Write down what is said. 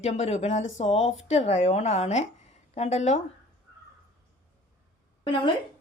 150 രൂപ. നല്ല soft rayon ആണ്, കണ്ടല്ലോ. അപ്പം നമ്മൾ